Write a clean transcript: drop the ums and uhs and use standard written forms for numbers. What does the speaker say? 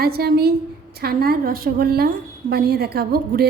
আজ আমি ছানার রসগোল্লা বানিয়ে দেখাবো, গুড়ের।